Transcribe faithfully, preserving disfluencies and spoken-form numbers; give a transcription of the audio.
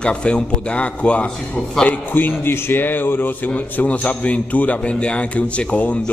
Caffè, un po' d'acqua e quindici euro, se uno, se uno si avventura prende anche un secondo.